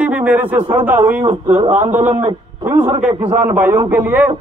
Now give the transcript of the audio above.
भी मेरे से श्रद्धा हुई उस आंदोलन में खींवसर के किसान भाइयों के लिए।